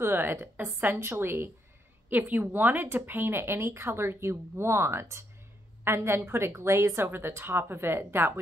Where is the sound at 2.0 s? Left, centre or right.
Right.